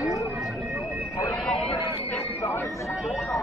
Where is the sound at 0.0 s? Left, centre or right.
Left.